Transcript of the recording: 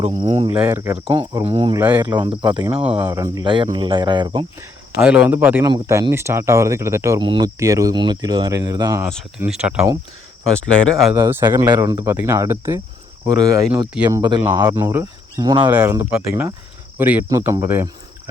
ஒரு 3 லேயர் இருக்கும். ஒரு 3 லேயரில் வந்து பார்த்திங்கன்னா 2 லேயர் நல்ல லேயராக இருக்கும். அதில் வந்து பார்த்திங்கன்னா நமக்கு தண்ணி ஸ்டார்ட் ஆகிறது கிட்டத்தட்ட ஒரு 360 370 ரேஞ்சில் தான் தண்ணி ஸ்டார்ட் ஆகும் ஃபஸ்ட் லேயரு. அதாவது செகண்ட் லேயர் வந்து பார்த்திங்கன்னா அடுத்து ஒரு 580 இல்லை 600. மூணாவது லேயர் வந்து பார்த்திங்கன்னா ஒரு 850.